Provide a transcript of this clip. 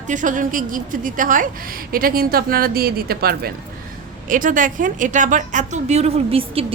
আত্মীয় স্বজনকে গিফট দিতে হয়, এটা কিন্তু আপনারা দিয়ে দিতে পারবেন। এটা দেখেন, এটা আবার এত বিউটিফুল বিস্কিট।